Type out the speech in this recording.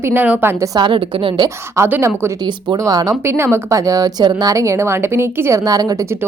പിന്നെ പഞ്ചസാര എടുക്കുന്നുണ്ട്, അതും നമുക്കൊരു ടീസ്പൂൺ വേണം. പിന്നെ നമുക്ക് ചെറുനാരങ്ങയാണ് വേണ്ടത്. പിന്നെ എനിക്ക് ചെറുനാരങ്ങ ഇട്ടിട്ട്.